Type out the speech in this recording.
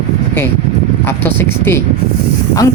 Okay, up to 60. Ang